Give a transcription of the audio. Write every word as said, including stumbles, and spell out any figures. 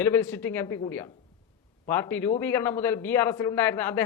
നിലവിൽ sitting M P കൂടിയാണ്. Party രൂപീകരണം മുതൽ ബി ആർ എസിലുണ്ടായിരുന്ന അദ്ദേഹം.